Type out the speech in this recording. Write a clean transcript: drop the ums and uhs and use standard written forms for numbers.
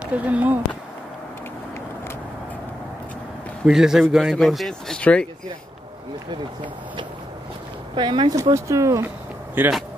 Doesn't move. We just say we're going to go straight. But am I supposed to? Mira.